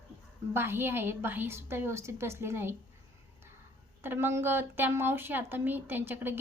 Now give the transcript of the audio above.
बाही आहे, बाहीसुद्धा व्यवस्थित बसली नाही. तर मग त्या मावशी आता मी त्यांच्याकडे.